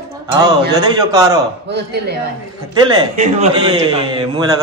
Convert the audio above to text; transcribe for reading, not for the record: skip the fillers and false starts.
आओ, जो देख जो कारो। वो तो तिल है भाई। तिल है? ए, मुँह लगा।